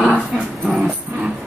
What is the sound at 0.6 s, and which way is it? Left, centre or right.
Music, centre.